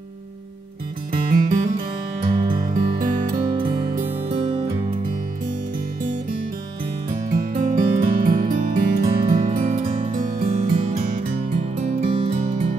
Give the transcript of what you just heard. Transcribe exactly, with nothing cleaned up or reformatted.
(no speech)